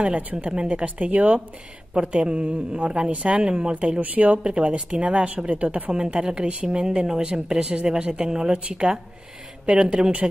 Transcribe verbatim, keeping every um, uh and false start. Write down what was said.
De l'Ajuntament de Castelló portem organitzant amb molta il·lusió, perquè va destinada sobretot a fomentar el creixement de noves empreses de base tecnològica, però entre un.